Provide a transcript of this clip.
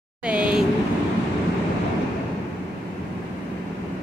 Bem.